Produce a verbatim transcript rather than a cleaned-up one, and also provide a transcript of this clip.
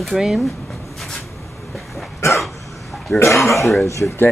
Dream? Your answer is a